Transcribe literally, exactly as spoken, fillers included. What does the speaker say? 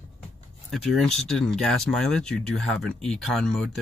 If you're interested in gas mileage, you do have an econ mode there.